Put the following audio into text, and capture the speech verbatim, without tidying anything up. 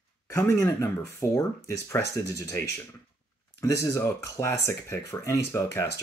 Coming in at number four is Prestidigitation. This is a classic pick for any spellcaster.